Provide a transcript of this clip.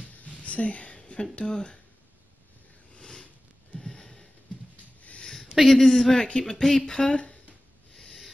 So, front door. Okay, this is where I keep my paper.